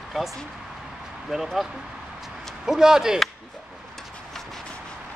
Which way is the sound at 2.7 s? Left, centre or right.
Centre.